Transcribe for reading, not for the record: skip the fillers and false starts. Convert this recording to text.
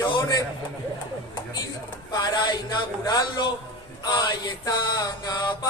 Y para inaugurarlo, ahí están.